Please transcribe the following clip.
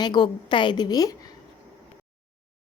ಮನೆಗೆ ಹೋಗ್ತಾ ಇದ್ದೀವಿ.